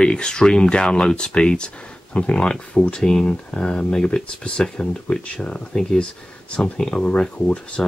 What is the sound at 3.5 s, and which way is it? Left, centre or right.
Speech, left.